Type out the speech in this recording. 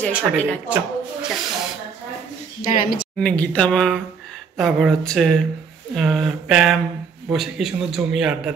যাই, শর্টে ডাকছি। দাঁড়া আমি। গীতামা, তারপর হচ্ছে প্যাম বসে কি সুন্দর জমিয়ে আড্ডা।